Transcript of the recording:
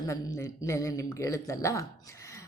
ನಾನು ನೆನ್ನೆ ನಿಮ್ಗೆ ಹೇಳಿದ್ನಲ್ಲ.